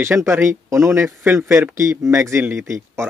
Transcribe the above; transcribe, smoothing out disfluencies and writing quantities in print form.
पर ही उन्होंने film fair की मैगजीन ली थी और।